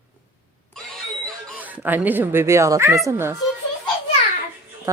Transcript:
Anneciğim, bebeği ağlatmasana.